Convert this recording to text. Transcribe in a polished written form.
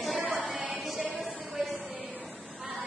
Shamelessly wasting my